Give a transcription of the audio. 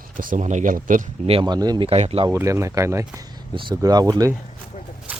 तसं म्हणायला गेलं तर नियमानं मी काय ह्यातलं आवरलेलं नाही, काय नाही, सगळं आवरलं आहे.